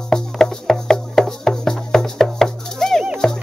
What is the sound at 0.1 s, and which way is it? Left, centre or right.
Music, centre.